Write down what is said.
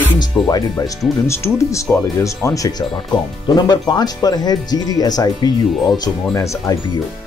Ratings provided by students to these colleges on shiksha.com. तो number 5 पर है GGSIPU, also known as IPU.